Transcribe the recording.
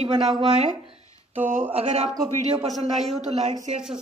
बना हुआ है। तो अगर आपको वीडियो पसंद आई हो तो लाइक शेयर।